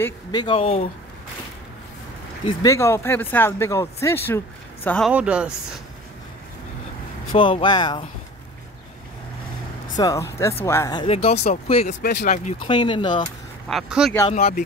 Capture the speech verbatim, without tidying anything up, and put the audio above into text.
Big, big old, these big old paper towels, big old tissue to hold us for a while. So that's why it goes so quick, especially like you cleaning the, I cook, y'all know I be